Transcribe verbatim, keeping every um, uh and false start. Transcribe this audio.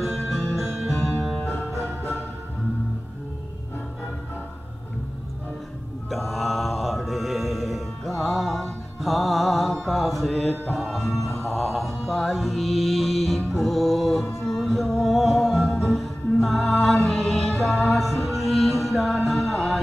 誰が履かせた赤い靴よ、涙知らない。